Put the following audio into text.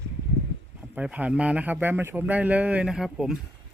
ผ่านไปผ่านมานะครับ แวะมาชมได้เลยนะครับผม